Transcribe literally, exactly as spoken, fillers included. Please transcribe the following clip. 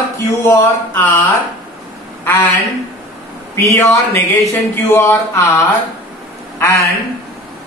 Q or R and P or negation Q or R and.